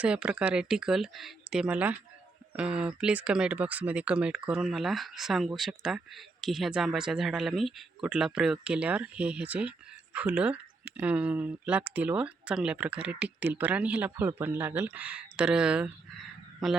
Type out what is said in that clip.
या प्रकारे टिकल ते मला प्लीज कमेंट बॉक्समध्ये कमेंट करून मला सांगू शकता की ह्या जांबाच्या झाडाला मी कुठला प्रयोग केल्यावर हे ह्याचे फुलं लागतील व चांगल्या प्रकारे टिकतील पण आणि ह्याला फळ पण लागेल. तर मला.